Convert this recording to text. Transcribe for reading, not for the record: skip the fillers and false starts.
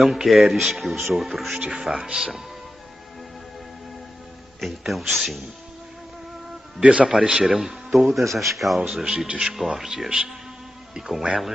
Não queres que os outros te façam. Então sim, desaparecerão todas as causas de discórdias e com elas.